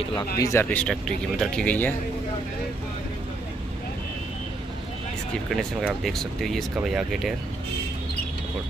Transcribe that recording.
1,20,000 रुपये इस ट्रैक्टर की कीमत रखी गई है। इसकी कंडीशन आप देख सकते हो। ये इसका भाई आगे टायर और।